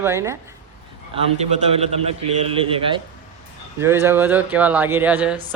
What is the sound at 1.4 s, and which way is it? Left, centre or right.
A man's voice, centre.